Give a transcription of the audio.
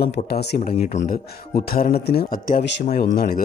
Potassium അടങ്ങിയിട്ടുണ്ട്. ഉദ്ധാരണത്തിന് അത്യാവശ്യമായ ഒന്നാണിത്.